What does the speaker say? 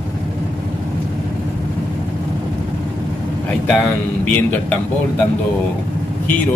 Ahí están viendo el tambor dando giro.